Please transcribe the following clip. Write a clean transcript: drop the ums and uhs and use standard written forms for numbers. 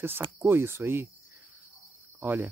Você sacou isso aí? Olha.